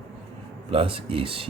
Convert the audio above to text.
plus AC.